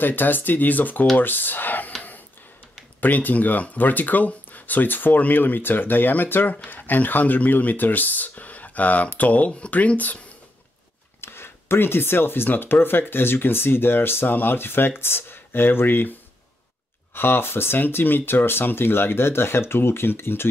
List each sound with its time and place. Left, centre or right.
0.0 s speech: left
3.0 s speech: left
11.1 s speech: left
17.1 s speech: left